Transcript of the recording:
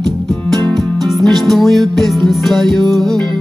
Смешную песню свою.